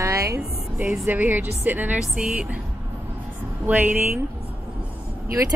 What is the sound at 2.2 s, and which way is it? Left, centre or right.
Speech, right.